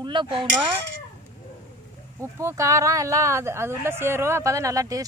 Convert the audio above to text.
உள்ளே போகணும். உப்பு காரம் எல்லாம் அது உள்ளே சேரும். அப்போ தான் நல்லா டேஸ்ட்.